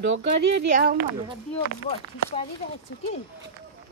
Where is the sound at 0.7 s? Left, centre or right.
Right.